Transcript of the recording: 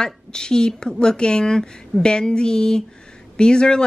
Cheap looking, bendy. These are